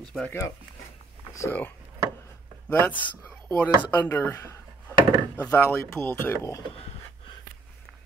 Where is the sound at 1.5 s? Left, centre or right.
Left.